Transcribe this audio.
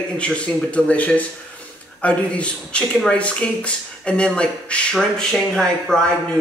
Interesting but delicious. I would do these chicken rice cakes and then like shrimp Shanghai fried noodles.